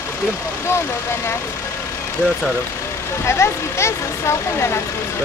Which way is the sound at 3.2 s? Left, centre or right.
Left.